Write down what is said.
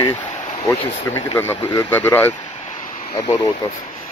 И очень стремительно набирает оборотов.